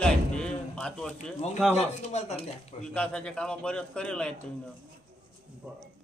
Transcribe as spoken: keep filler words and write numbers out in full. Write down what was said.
आहेत ते पाच वर्ष. हा, हा. विकासाचे कामं बरेच करेल आहेत त्यांनी.